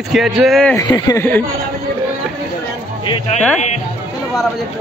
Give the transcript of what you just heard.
खींचे हैं? चलो 12 बजे।